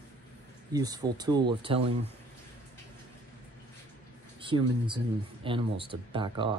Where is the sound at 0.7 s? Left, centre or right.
Centre.